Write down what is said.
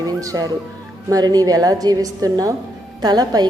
జీవించారు. మరి నీవెలా జీవిస్తున్నావు? తల పైకి.